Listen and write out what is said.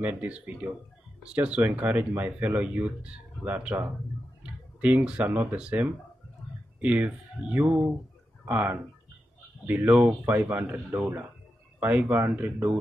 Made this video. It's just to encourage my fellow youth that things are not the same. If you earn below $500, $500.